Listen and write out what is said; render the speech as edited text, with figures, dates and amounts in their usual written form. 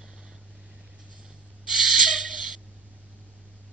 (no speech)